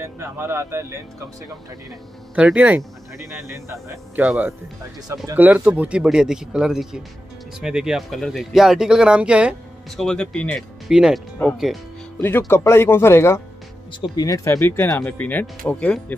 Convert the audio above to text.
Length में हमारा आता है लेंथ कम से कम 39। 39? 39 लेंथ आता है। क्या बात है। ताकि सब कलर तो बहुत ही बढ़िया, देखिए कलर देखिए। इसमें देखिए आप कलर देखिए। ये आर्टिकल का नाम क्या है? इसको बोलते हैं peanut. Peanut, okay. और ये जो कपड़ा ये कौन सा रहेगा? इसको पीनट फैब्रिक का नाम है, पीनट। ओके। ये।